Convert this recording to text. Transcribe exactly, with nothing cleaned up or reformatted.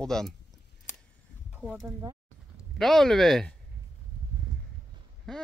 På den. På den der. Bra, Oliver.